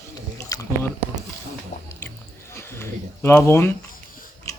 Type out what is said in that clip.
তোমার লবণ।